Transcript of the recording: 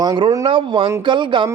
માંગરોળના વાંકલ ગામે.